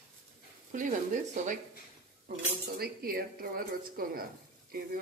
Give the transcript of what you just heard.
புளி வந்து உங்கள் சுவைக்கு ஏற்றவாறு வச்சுக்கோங்க. இது.